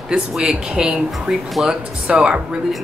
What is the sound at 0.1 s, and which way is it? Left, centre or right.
Speech, centre.